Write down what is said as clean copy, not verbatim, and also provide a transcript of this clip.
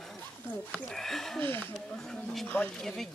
Špatně.